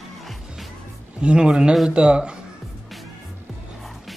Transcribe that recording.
You would have never thought.